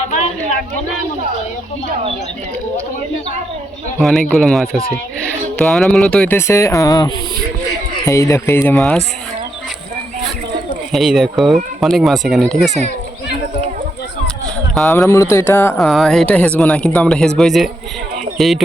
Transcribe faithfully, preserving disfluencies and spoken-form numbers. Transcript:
অনেকগুলো মাছ আছে। তো আমরা মূলত হইতেছে আহ, এই দেখো, এই যে মাছ, এই দেখো অনেক মাছ এখানে, ঠিক আছে। আমরা মূলত এটা আহ, এটা হেসবো না, কিন্তু আমরা হেসবো এই যে এই।